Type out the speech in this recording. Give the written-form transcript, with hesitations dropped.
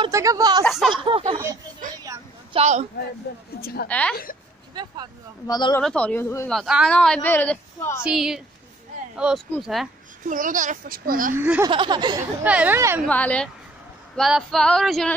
Volta che posso. Ciao. Eh? Vado all'oratorio, dove vado? Ah no, è vero. Sì. Oh, scusa, eh. Tu l'oratorio a fare scuola? Non è male. Vado a fare, ora c'è una.